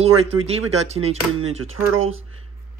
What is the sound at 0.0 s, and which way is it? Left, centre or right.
Speech, centre.